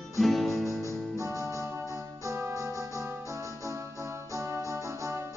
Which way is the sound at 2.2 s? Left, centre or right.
Right.